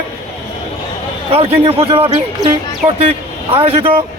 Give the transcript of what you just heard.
কালকিনি উপজেলা বিএনপি কর্তৃক আয়োজিত।